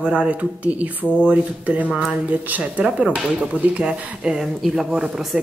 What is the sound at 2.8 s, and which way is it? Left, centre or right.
Speech, centre.